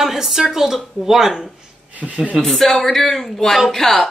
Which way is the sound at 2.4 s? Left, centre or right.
Centre.